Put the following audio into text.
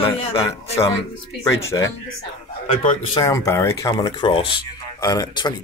That bridge there, they broke the sound barrier coming across, and at 20